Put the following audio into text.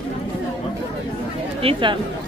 Ethan.